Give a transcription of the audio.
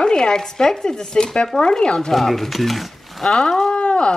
I expected to see pepperoni on top. Under the cheese. Oh.